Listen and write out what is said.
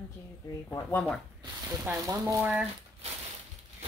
2, 3, 4. One more. We'll find one more.